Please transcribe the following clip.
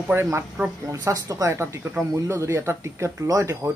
পাৰে মাত্ৰ 50 টকা এটা টিকটৰ মূল্য। যদি এটা টিকট লয়।